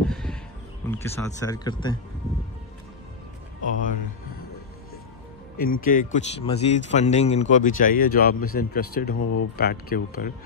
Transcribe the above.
उनके साथ सैर करते हैं। और इनके कुछ मज़ीद फंडिंग इनको अभी चाहिए, जो आप में से इंटरेस्टेड हो वो पैट के ऊपर।